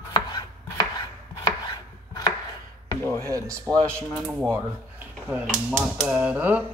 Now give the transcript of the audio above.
Go ahead and splash them in the water. Go ahead and mop that up.